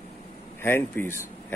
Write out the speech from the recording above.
Hand piece.